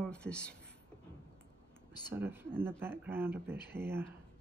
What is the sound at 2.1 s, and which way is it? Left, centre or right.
Speech, centre.